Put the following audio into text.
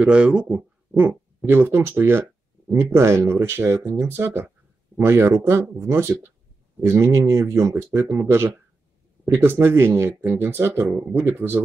Убираю руку. Ну, дело в том, что я неправильно вращаю конденсатор, моя рука вносит изменения в емкость, поэтому даже прикосновение к конденсатору будет вызывать.